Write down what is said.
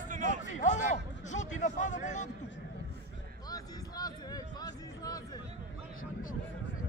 Momci, alo, žuti, napadamo loptu. Pazi izlaze, ej, pazi izlaze.